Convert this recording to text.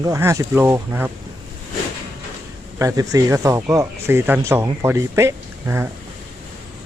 ก็50 โลนะครับ 84 กระสอบก็4ตัน2พอดีเป๊ะนะฮะ